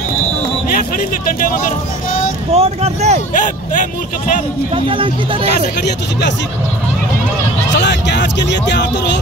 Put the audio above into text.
ये खड़ी डंडे मगर। सपोर्ट कर दे। ए मूर्ख प्लेयर। कैसे खड़ी है तुसी प्यासी? साला कैच के लिए तैयार तो रहो।